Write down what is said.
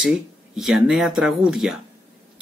Για νέα τραγούδια.